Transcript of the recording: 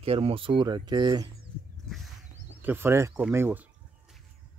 Qué hermosura, qué fresco, amigos.